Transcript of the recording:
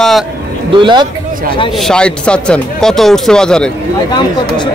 2,60,000 চাচ্ছেন। কত উঠছে বাজারে?